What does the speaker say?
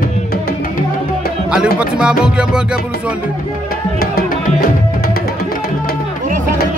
Aliou Batima moo ngembo ngembulu zone li.